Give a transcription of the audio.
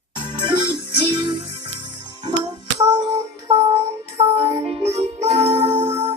We do. Poland, Poland, Poland, no.